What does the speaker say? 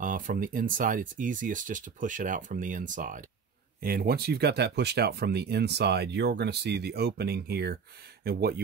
from the inside. It's easiest just to push it out from the inside. And once you've got that pushed out from the inside, you're going to see the opening here. And what you